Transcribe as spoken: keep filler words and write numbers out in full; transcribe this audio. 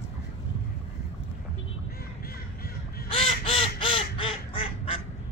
(no speech)